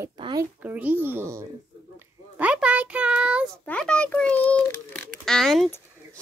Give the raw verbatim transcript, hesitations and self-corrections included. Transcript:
Bye, green. Bye bye, cows. Bye bye, green. And.